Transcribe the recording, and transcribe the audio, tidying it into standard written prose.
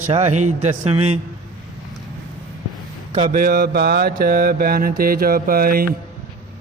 पातशाही 10वीं। कबियो बाच बेनती चौपई।